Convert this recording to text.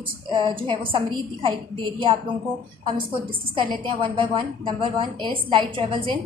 जो है वो समरी दिखाई दे रही है आप लोगों को, हम इसको डिस्कस कर लेते हैं one by one। Number one is light travels in।